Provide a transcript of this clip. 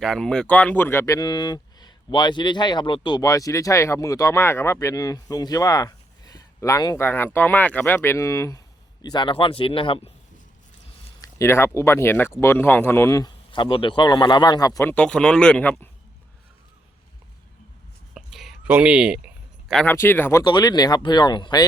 การมือก้อนพุ่นก็เป็น บอยศิริชัยครับรถตู้บอยศิริชัยครับมือต่อมาก็มาเป็นลุงที่ว่า หลังจากนั้นต่อมาก็มาเป็น อีสานนครศรีนะครับ นี่นะครับ อุบัติเหตุบนท้องถนนขับรถด้วยความระมัดระวังครับฝนตกถนนลื่นครับ ช่วงนี้การขับขี่ฝนตกลิ้นเนี่ยครับพี่น้องพย